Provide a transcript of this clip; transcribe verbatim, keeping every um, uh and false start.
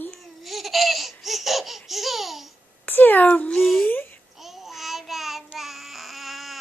Tell me.